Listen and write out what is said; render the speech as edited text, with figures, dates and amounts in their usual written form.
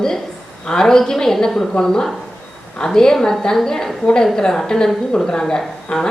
ஆரோக்கியமாக என்ன கொடுக்கணுமோ அதே மாதிரி தாங்க கூட இருக்கிற அட்டனருக்கும் கொடுக்குறாங்க. ஆனால்.